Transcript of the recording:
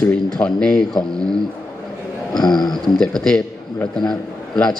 สิรินธรเน่ของ สมเด็จพระเทพรัตนราช